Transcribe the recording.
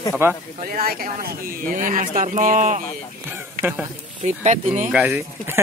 Apa? Ini Mas Tarno. Pripet ini. Enggak sih.